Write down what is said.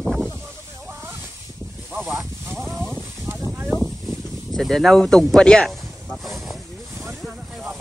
Sa Danao tugpa diya.